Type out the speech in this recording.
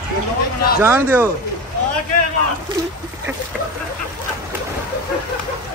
जान देओ।